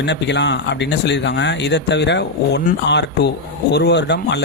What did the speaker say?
விண்ணப்பிக்கலாம் அப்படின்னு சொல்லியிருக்காங்க. இதை தவிர 1 or 2 ஒரு வருடம் அல்லது.